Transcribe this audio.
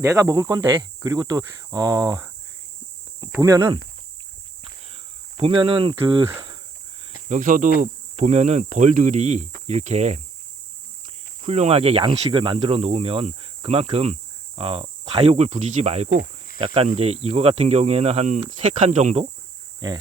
내가 먹을 건데. 그리고 또 보면은 그 여기서도 보면은 벌들이 이렇게 훌륭하게 양식을 만들어 놓으면 그만큼 과욕을 부리지 말고 약간 이제 이거 같은 경우에는 한 3칸 정도, 예,